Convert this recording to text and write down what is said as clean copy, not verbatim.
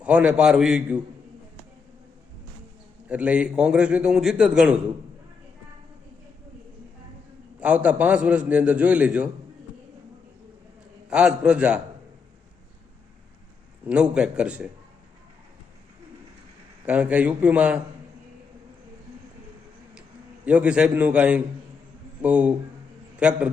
હોને પાર વહી ગયું. એટલે એ કોંગ્રેસની તો હું જીત જ ગણું છું. આવતા 5 વર્ષની અંદર જોઈ લેજો, આ જ પ્રજા નવું કંઈક કરશે. કારણ કે યુપીમાં યોગી સાહેબનું કાંઈ બહુ ફેક્ટર.